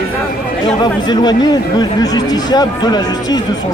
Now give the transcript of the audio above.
Et on va vous éloigner le justiciable de la justice, de son